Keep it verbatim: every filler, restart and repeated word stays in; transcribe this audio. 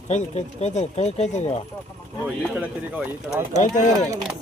ಕೈ ಕೈ ಕೈ ತೆಗಿ, ಕೈ ಕೈ ತೆಗಿವ. ಈ ಕಡೆ ತಿರುಗವ, ಈ ಕಡೆ. ಕೈ ತೆಗೀರಿ.